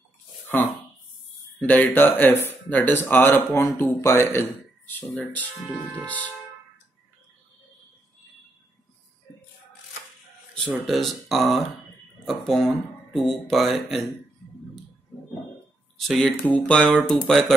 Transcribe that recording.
हाँ, delta F, that is R upon 2 pi L. So let's do this. So it is R upon 2 pi L. So ये 2 pi और 2 pi.